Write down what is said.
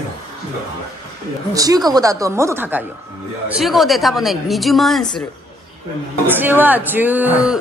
中国だともっと高いよ。中国で多分ね、20万円する。うちは。